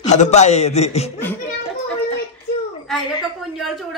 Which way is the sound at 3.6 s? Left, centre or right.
Centre.